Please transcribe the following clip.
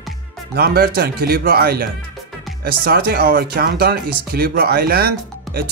Number 10. Culebra Island. Starting our countdown is Culebra Island, a